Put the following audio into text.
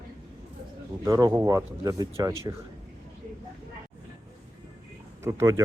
Дороговато для дитячих. Тут одяг.